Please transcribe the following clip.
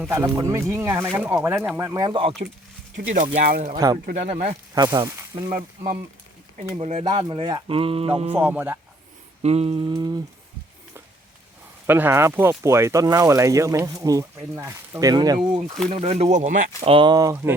แต่ละผลไม่ทิ้งไงไม่งั้นออกไปแล้วเนี่ยไม่งั้นก็ออกชุดที่ดอกยาวเลยแต่ว่าชุดนั้นเห็นไหม ครับครับ มันมาไอ้นี่หมดเลยด้านหมดเลยอ่ะ อืม ดอกฟอร์หมดอ่ะ อืมปัญหาพวกป่วยต้นเน่าอะไรเยอะไหมมี เป็นนะต้อง เป็น เดินดูกลางคืนต้องเดินดูอะผมอ่ะ อ๋อนี่